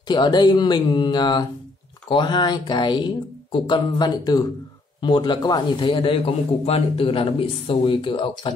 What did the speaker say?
Thì ở đây mình có hai cái cục van điện từ. Một là các bạn nhìn thấy ở đây có một cục van điện từ là nó bị sùi kiểu ở phần.